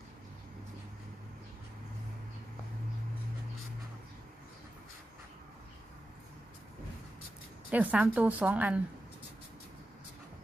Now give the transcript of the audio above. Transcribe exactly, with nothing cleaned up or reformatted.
เลขสามตัวสองอัน